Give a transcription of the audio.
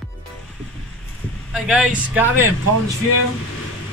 Hi guys, Gavin, Ponds View.